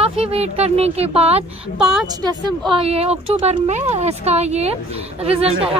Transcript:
काफ़ी वेट करने के बाद 5 दिसंबर ये अक्टूबर में इसका ये रिजल्ट।